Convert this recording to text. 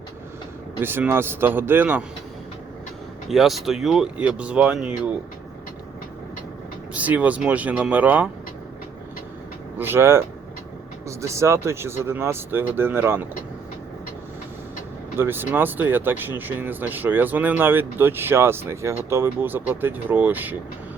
18 година. Я стою і обзванюю всі возможні номера вже з 10 чи з 11 години ранку. До 18 я так ще нічого не знайшов. Я дзвонив навіть до частних, я готовий був заплатити гроші.